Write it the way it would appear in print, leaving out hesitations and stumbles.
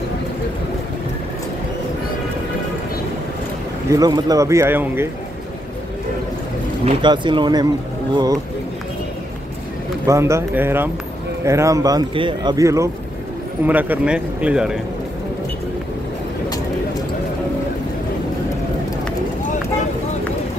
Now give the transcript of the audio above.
ये लोग मतलब अभी आए होंगे। मीकात से लोगों ने वो बांधा एहराम बांध के अब ये लोग उम्रा करने के लिए जा रहे हैं।